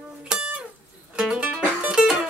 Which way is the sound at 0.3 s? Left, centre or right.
Centre.